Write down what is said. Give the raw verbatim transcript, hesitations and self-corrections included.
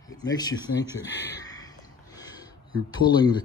It makes you think that you're pulling the